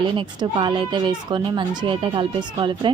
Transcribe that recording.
Next పాలు అయితే వేసుకొని మంచిగా అయితే కలిపేసుకోవాలి ఫ్రెండ్స్.